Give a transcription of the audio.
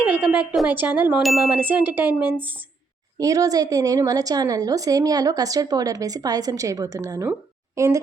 Welcome back to my channel Mounamma Manasu entertainments. ఈరోజైతే నేను మన ఛానల్లో సేమియాలో కస్టర్డ్ పౌడర్ వేసి పాయసం చేయబోతున్నాను.